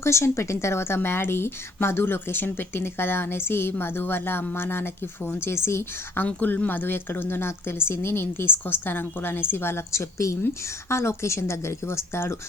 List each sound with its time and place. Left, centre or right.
0.0 s a woman's voice: left
6.2 s a woman's voice: left